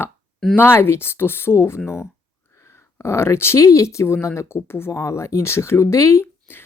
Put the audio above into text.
Навіть стосовно речей, які вона не купувала, інших людей.